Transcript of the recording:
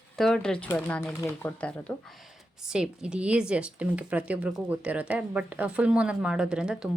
Third ritual ನಾನಿಲ್ಲಿ ಹೇಳ್ಕೊಡ್ತಾ ಇರೋದು ಸೇಮ್. ಇದು ಈಸಿಯೆಸ್ಟ್, ನಿಮಗೆ ಪ್ರತಿಯೊಬ್ಬರಿಗೂ ಗೊತ್ತಿರುತ್ತೆ. ಬಟ್ ಫುಲ್ ಮೂನಲ್ಲಿ ಮಾಡೋದ್ರಿಂದ ತುಂಬ.